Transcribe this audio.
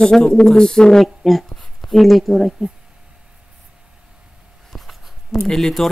54 ekan. 54 ekan. 54.